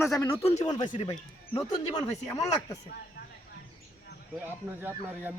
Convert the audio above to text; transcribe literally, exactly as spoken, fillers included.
হয় যে আমি নতুন জীবন পাইছি রে ভাই, নতুন জীবন পাইছি এমন লাগতেছে। তো আপনার যে আপনার।